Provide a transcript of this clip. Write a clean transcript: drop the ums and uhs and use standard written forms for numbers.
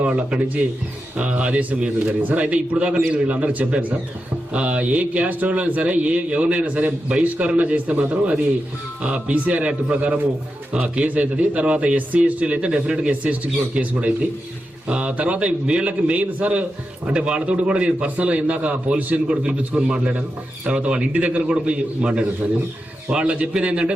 వాళ్ళు అక్కడి నుంచి ఆదేశం ఇవ్వడం జరిగింది సార్. అయితే ఇప్పుడు దాకా నేను వీళ్ళందరూ చెప్పాను సార్, ఏ క్యాస్ట్ వాళ్ళైనా సరే, ఎవరినైనా సరే బహిష్కరణ చేస్తే మాత్రం అది పీసీఆర్ యాక్ట్ ప్రకారము కేసు అవుతుంది. తర్వాత ఎస్సీ ఎస్టీలు అయితే డెఫినెట్గా SC ST case కూడా అవుతుంది. తర్వాత వీళ్ళకి మెయిన్ సార్ అంటే వాళ్ళతోటి కూడా నేను పర్సనల్గా ఇందాక పోలీస్ స్టేషన్ కూడా పిలిపించుకొని మాట్లాడాను. తర్వాత వాళ్ళ ఇంటి దగ్గర కూడా పోయి మాట్లాడాను సార్ నేను. వాళ్ళు చెప్పింది ఏంటంటే